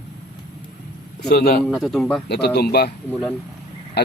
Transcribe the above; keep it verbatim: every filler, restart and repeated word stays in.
So na, Natutum- natutumba. Natutumba. Pag umulan.